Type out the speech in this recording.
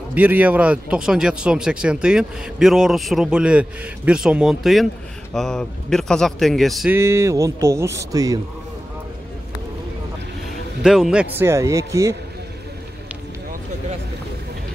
1 евро 97 сом 80 тыйын, 1 орус рубль 1 сом 10 тыйын, 1 казак теңгеси 19 тыйын. Daewoo Nexia 2.